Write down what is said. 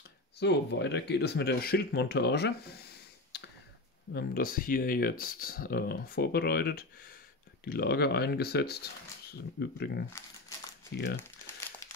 So, weiter geht es mit der Schildmontage. Wir haben das hier jetzt vorbereitet, die Lager eingesetzt. Das ist im Übrigen hier.